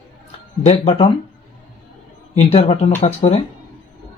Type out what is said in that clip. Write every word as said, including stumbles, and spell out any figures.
Back button, enter বাটনও কাজ করে।